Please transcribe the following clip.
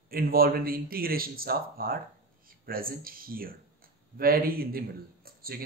involved in the integration stuff are present here, very in the middle. So you can